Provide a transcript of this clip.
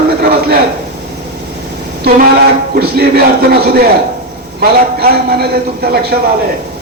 मित्र बसले आहेत. तुम्हाला कुठली बी अडचण असू द्या, मला काय म्हणायचं तुमच्या लक्षात आलंय.